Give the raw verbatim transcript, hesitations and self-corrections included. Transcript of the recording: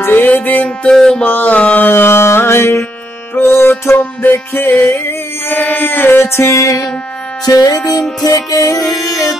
যেদিন তোমায় প্রথম দেখেছি সেদিন থেকে।